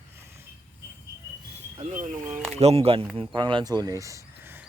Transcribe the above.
Ano ro nga? Longgan, parang lansones.